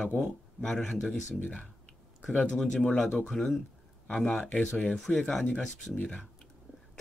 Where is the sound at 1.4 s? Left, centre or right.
Left.